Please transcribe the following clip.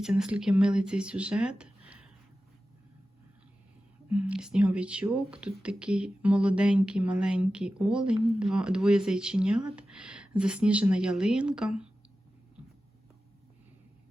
Наскільки милий цей сюжет. Сніговичок, тут такий молоденький маленький олень, двоє зайченят, засніжена ялинка.